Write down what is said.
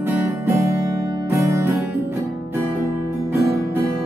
(no speech)